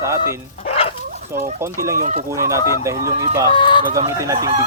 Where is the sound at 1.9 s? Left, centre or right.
Right.